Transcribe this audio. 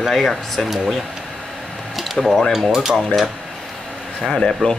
Lấy ra xem mũi nha. Cái bộ này mũi còn đẹp, khá là đẹp luôn.